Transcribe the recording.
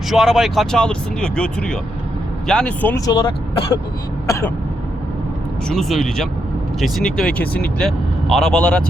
Şu arabayı kaça alırsın diyor, götürüyor. Yani sonuç olarak şunu söyleyeceğim. Kesinlikle ve kesinlikle arabalara